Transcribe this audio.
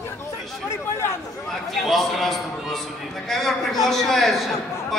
Балл красному, два судьи. На ковер приглашается.